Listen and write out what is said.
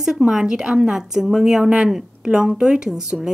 သိုၵ်းမၢၼ်ႈယိုတ်းဢမ်ႇၼၢတ်ႈၸိုင်ႈမိူင်းယဝ်ႉၼၼ်ႉ လွင်ႈတူၺ်းထိုင်သုၼ်ႇလႆႈ